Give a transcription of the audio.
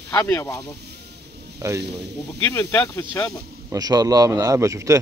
حامية بعضها. أيوه. وبتجيب إنتاج في السمك. ما شاء الله، من عارف شفتها.